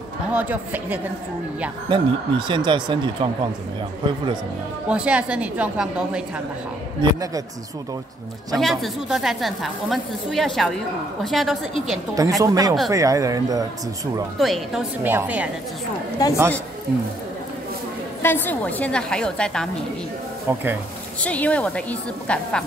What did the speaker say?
然后就肥的跟猪一样。那你现在身体状况怎么样？恢复的怎么样？我现在身体状况都非常的好，连那个指数都怎么？我现在指数都在正常，我们指数要小于5，我现在都是1点多，等于说没有肺癌的人的指数了。对，都是没有肺癌的指数，但是我现在还有在打免疫。 OK，是因为我的医师不敢放。